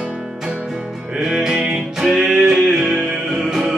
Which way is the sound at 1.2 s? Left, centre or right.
Centre.